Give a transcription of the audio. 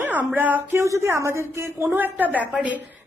আমরা কেউ যদি আমাদেরকে কোনো একটা ব্যাপারে